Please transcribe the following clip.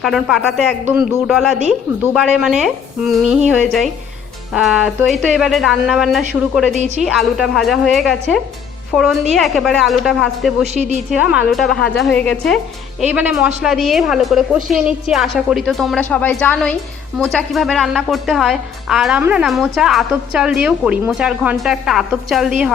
কারণ পাটাতে একদম দু ডলা দিই, দুবারে মানে মিহি হয়ে যায়। তো এই তো এবারে রান্না বান্না শুরু করে দিয়েছি। আলুটা ভাজা হয়ে গেছে, ফোড়ন দিয়ে একেবারে আলুটা ভাজতে বসিয়ে দিয়েছিলাম, আলুটা ভাজা হয়ে গেছে। এইবারে মশলা দিয়ে ভালো করে কষিয়ে নিচ্ছি। আশা করি তো তোমরা সবাই জানোই মোচা কীভাবে রান্না করতে হয়। আর আমরা না মোচা আতপ চাল দিয়েও করি, মোচার ঘন্টা একটা আতপ চাল দিয়ে হয়।